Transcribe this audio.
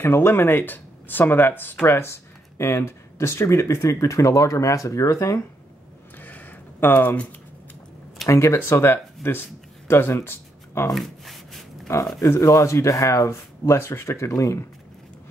Can eliminate some of that stress and distribute it between a larger mass of urethane, and give it so that this doesn't, it allows you to have less restricted lean.